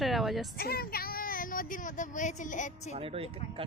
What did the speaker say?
আওয়াজ আসছে। নদীর মতো বয়ে চলে যাচ্ছে। পানিটা।